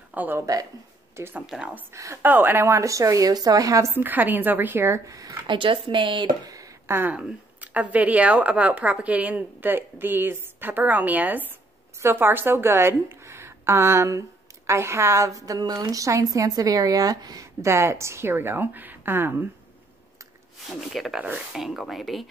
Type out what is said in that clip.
A little bit, do something else. Oh, and I wanted to show you, so I have some cuttings over here. I just made a video about propagating these peperomias. So far, so good. I have the Moonshine Sansevieria that, here we go. Let me get a better angle maybe.